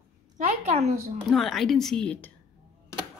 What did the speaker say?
Like Amazon. No, I didn't see it.